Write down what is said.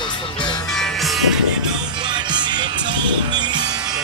And you know what she told me?